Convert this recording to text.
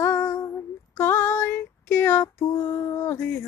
Kaikkia puolia.